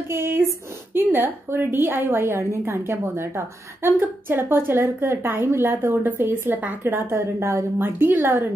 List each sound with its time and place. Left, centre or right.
0.1 s a woman's voice: right
7.2 s a woman's voice: right